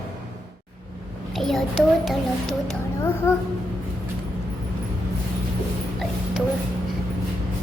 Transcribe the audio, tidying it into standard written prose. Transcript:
Ayo tuh.